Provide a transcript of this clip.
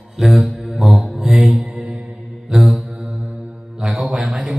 Lên 1 2 lên. Lại có qua máy.